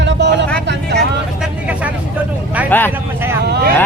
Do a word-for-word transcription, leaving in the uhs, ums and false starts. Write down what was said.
Basta hindi ka, basta hindi ka sabi si Dodong. Tayo Ah. tayo lang masaya.